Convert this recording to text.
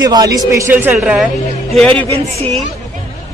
Diwali special चल रहा है। Here you can see.